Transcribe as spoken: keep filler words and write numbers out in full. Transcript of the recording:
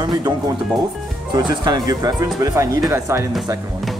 Normally don't go into both, so it's just kind of your preference, but if I need it, I side in the second one.